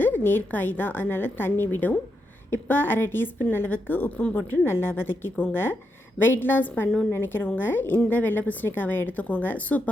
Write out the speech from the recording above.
நீர்க்காய் தான், அதனால் தண்ணி விடும். இப்போ அரை டீஸ்பூன் அளவுக்கு உப்பும் போட்டு நல்லா வதக்கிக்கோங்க. வெயிட் லாஸ் பண்ணணுன்னு நினைக்கிறவங்க இந்த வெள்ளை பூசணிக்காவை எடுத்துக்கோங்க. சூப்பர்.